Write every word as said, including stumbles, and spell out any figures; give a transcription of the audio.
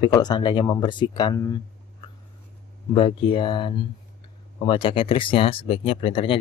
Tapi kalau seandainya membersihkan bagian pembaca cartridge-nya, sebaiknya printernya.